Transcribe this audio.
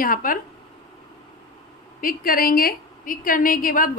यहाँ पर पिक करेंगे। पिक करने के बाद।